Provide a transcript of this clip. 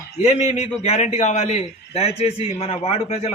ఏమి మీకు గ్యారంటీ కావాలి? దయచేసి మన వార్డు ప్రజలు.